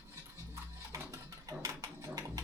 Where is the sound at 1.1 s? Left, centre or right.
Right.